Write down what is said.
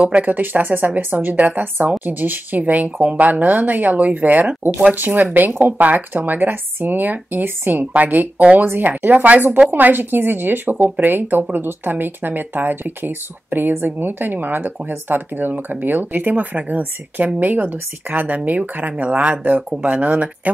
Para que eu testasse essa versão de hidratação, que diz que vem com banana e aloe vera. O potinho é bem compacto, é uma gracinha e sim, paguei R$ 11. Já faz um pouco mais de 15 dias que eu comprei, então o produto tá meio que na metade. Fiquei surpresa e muito animada com o resultado que deu no meu cabelo. Ele tem uma fragrância que é meio adocicada, meio caramelada, com banana. É